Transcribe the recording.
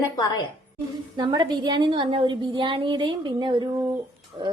പറയാം. നമ്മുടെ ബിരിയാണി എന്ന് പറഞ്ഞാൽ ഒരു ബിരിയാണിയുടെയും പിന്നെ ഒരു